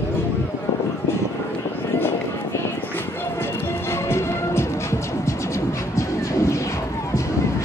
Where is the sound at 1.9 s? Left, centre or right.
Left.